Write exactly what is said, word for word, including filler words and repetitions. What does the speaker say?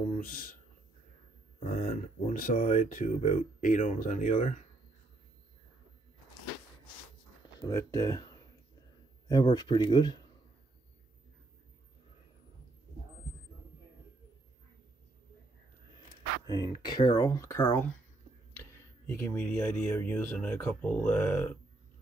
Ohms on one side to about eight ohms on the other. So that, uh, that works pretty good. And Carol, Carl, he gave me the idea of using a couple uh,